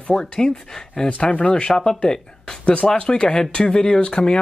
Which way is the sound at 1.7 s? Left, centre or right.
Left.